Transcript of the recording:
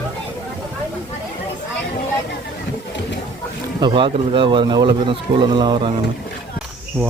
அதை பார்க்குறதுக்காக பாருங்கள், அவ்வளோ பேரும் ஸ்கூல்லேருந்துலாம் வர்றாங்கன்னு.